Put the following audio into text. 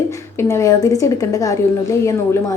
പിന്നെ വേർതിരിച്ചെടുക്കേണ്ട കാര്യമൊന്നുമില്ല. ഈ നൂല്.